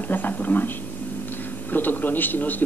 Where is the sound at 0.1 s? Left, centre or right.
Left.